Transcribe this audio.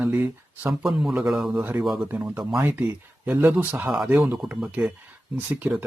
ಸಂಪನ್ಮೂಲಗಳ ಒಂದು ಹರಿವಾಗುತ್ತೆ ಅನ್ನುವಂಥ ಮಾಹಿತಿ ಎಲ್ಲದೂ ಸಹ ಅದೇ ಒಂದು ಕುಟುಂಬಕ್ಕೆ ಸಿಕ್ಕಿರುತ್ತೆ.